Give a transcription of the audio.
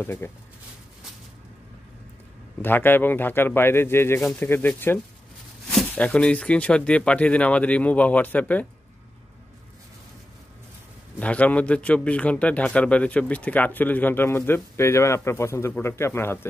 থেকে। ঢাকা এবং ঢাকার বাইরে যে যেখান থেকে দেখছেন, এখনই স্ক্রিনশট দিয়ে পাঠিয়ে দিন আমাদের ইমো বা হোয়াটসঅ্যাপে। ঢাকার মধ্যে 24 ঘন্টা, ঢাকার বাইরে 24 থেকে 48 ঘন্টার মধ্যে পেয়ে যাবেন আপনার পছন্দের প্রোডাক্টটি আপনার হাতে।